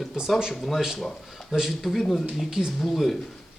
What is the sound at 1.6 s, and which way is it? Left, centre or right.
Speech, centre.